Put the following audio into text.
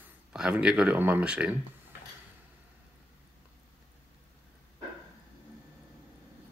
I haven't yet got it on my machine.